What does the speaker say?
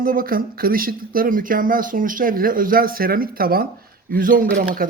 Bakın, kırışıklıkları mükemmel sonuçlar ile özel seramik taban 110 grama kadar.